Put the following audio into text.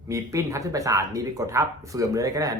มีปิ้นทับเส้นประสาทมีไปกดทับเสื่อมเลยก็ได้